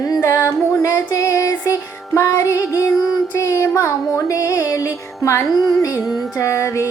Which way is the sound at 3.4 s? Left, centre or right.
Left.